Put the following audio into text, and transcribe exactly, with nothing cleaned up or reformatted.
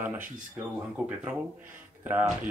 Naší skvělou Hankou Pětrovou, která je